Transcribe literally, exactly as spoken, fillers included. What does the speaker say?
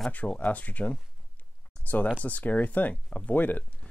Natural estrogen. So that's a scary thing. Avoid it.